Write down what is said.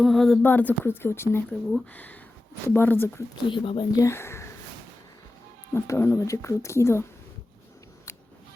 Naprawdę bardzo krótki odcinek to był. To bardzo krótki chyba będzie. Na pewno będzie krótki, to.